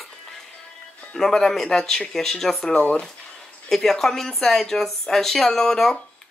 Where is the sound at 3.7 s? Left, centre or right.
Centre.